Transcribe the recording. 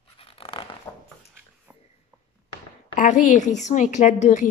Harry et Hérisson éclatent de rire.